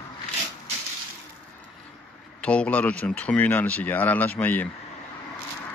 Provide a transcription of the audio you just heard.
Tovuqlar uchun tuxum yo'nalishiga aralashma yem.